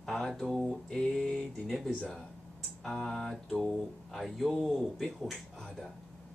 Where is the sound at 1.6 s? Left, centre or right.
Centre.